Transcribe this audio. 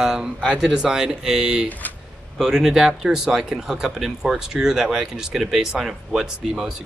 I had to design a Bowden adapter so I can hook up an M4 extruder. That way I can just get a baseline of what's the most